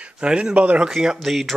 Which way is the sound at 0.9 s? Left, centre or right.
Centre.